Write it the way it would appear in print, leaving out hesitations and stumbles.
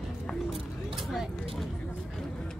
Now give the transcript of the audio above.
What?